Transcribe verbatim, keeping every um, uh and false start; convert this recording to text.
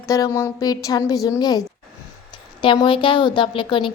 तर मग पीठ छान भिजून घ्यायचं. त्यामुळे काय होतं, आपल्या कणिक.